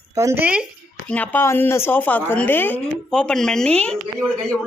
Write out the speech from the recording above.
இப்போ வந்து எங்கள் அப்பா வந்து இந்த சோஃபாவுக்கு வந்து ஓப்பன் பண்ணி. கையோட கையை.